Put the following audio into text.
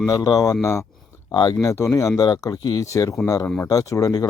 కొండలరావు అన్న ఆజ్ఞతోని అందరు అక్కడికి చేరుకున్నారనమాట. చూడండి ఇక్కడ.